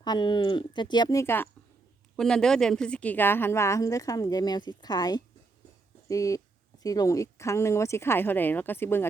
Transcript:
พันธุ์กระเจี๊ยบนี่กะ คุณนันเด้อเดือนพฤศจิกาธันวาเด้อค่ะยายแมวสิขาย สิลงอีกครั้งหนึ่งว่าสิขายเท่าไหร่แล้วก็สิเบิ่ง